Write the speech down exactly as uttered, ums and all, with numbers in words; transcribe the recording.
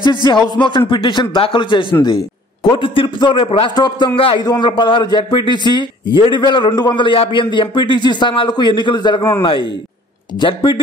S E C house motion petition దాఖలు చేసింది. Court తీర్పుతో రేపు రాష్ట్ర వ్యాప్తంగా ఐదు వందల పదహారు జడ్పీటీసీ, ఏడు వేల రెండు వందల యాభై ఎనిమిది ఎంపీటీసీ స్థానాలకు ఎన్నికలు జరగనున్నాయి. జడ్పీటీ.